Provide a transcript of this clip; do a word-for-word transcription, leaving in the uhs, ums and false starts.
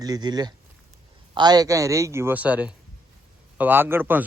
લીધી લે. આ એ કઈ રહી ગઈ વસારે. હવે આગળ પણ.